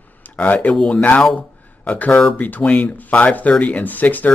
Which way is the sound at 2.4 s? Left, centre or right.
Left.